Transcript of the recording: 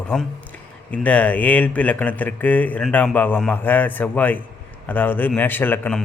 இந்த ஏஎல்பி லக்கணத்திற்கு இரண்டாம் பாவமாக செவ்வாய், அதாவது மேஷ லக்கணம்.